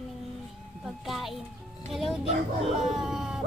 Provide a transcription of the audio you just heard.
Pagkain. Hello din po mga.